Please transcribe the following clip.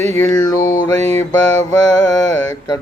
உரைபவ.